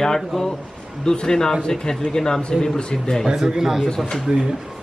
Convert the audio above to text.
को दूसरे नाम से, खेतवे के नाम से भी प्रसिद्ध है। खेतवे के नाम से प्रसिद्ध ही है।